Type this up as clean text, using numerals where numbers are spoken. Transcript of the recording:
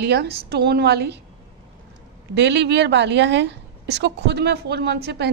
Stone वाली daily wear बालियां हैं। इसको खुद मैं 4 मंथ से पहन।